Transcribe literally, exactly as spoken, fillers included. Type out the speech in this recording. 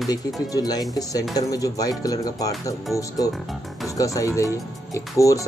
देखी थी जो लाइन के सेंटर में जो वाइट कलर का पार्ट था वो उसको उसका साइज है ये। एक कोर।